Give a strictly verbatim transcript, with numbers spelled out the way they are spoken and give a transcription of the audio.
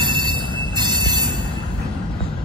(no speech)